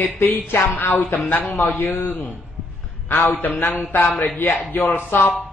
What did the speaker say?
ទីចាំឲ្យតំណែងមកយើង ឲ្យតំណែងតាមរយៈយល់សព។